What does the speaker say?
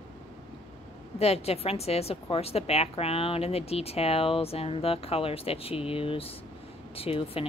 The difference is, of course, the background and the details and the colors that you use to finish.